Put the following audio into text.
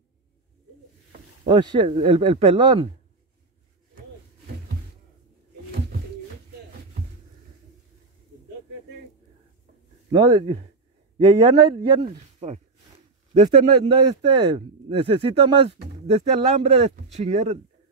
Oh shit, el pelón. No, ya no hay, ya, fuck. De este no, necesito más de este alambre de chinguer.